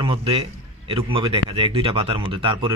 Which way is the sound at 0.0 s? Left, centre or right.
Centre.